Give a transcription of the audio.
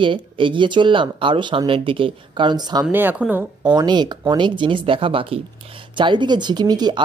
এগিয়ে চললাম আরও সামনের দিকে, কারণ সামনে এখনও অনেক অনেক জিনিস দেখা বাকি। চারিদিকে ঝিকিমিকি।